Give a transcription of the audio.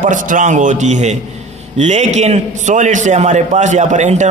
पर स्ट्रांग होती है, लेकिन सॉलिड से हमारे पास यहाँ पर इंटर।